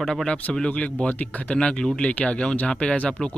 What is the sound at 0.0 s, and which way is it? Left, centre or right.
Speech, centre.